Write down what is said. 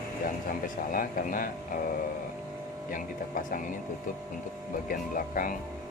Jangan sampai salah karena yang kita pasang ini tutup untuk bagian belakang.